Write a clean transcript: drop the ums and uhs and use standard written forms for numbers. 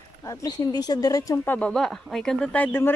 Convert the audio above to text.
At least hindi siya diretsong pababa. Ay, ganda tayo.